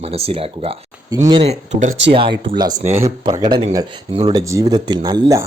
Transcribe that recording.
മനസ്സിലാക്കുക. ഇങ്ങനെ തുടർച്ചയായിട്ടുള്ള സ്നേഹപ്രകടനങ്ങൾ നിങ്ങളുടെ ജീവിതത്തിൽ നല്ല